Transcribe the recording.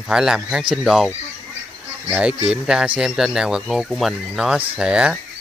Phải làm kháng sinh đồ để kiểm tra xem trên đàn vật nuôi của mình nó sẽ.